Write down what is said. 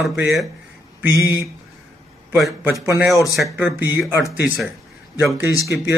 रुपये है, P 55 है और सेक्टर P 38 है, जबकि इसकी